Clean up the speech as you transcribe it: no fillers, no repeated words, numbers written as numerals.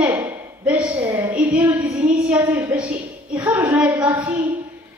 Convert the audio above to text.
باش يديروا des initiatives باش يخرجوا هاد la fille.